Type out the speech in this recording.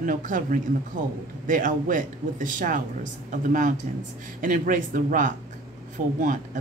No covering in the cold. They are wet with the showers of the mountains and embrace the rock for want of.